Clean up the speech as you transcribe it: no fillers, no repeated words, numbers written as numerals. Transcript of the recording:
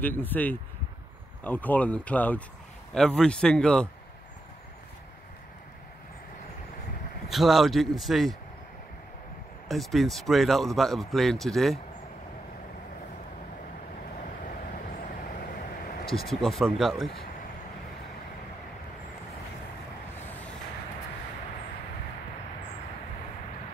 You can see, I'm calling them clouds. Every single cloud you can see has been sprayed out of the back of a plane today. Just took off from Gatwick.